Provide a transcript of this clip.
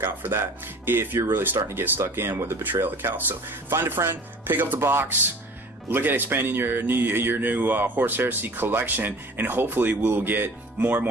Out for that if you're really starting to get stuck in with the Betrayal of Calth. So find a friend, pick up the box, look at expanding your new Horus Heresy collection, and hopefully we'll get more and more.